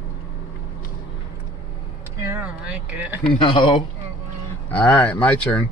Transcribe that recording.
I don't like it. No. Mm-mm. All right, my turn.